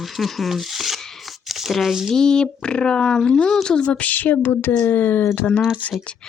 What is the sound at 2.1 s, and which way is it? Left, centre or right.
Speech, centre.